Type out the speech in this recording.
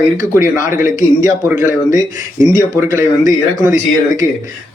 இருக்கக்கூடிய நாடுகளுக்கு இந்திய பொருட்களை வந்து இறக்குமதி செய்யறதுக்கு.